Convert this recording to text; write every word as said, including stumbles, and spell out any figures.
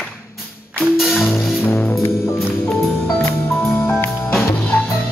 (no speech)